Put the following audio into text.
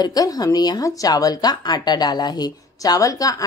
कर हमने यहाँ चावल का आटा डाला है। चावल का।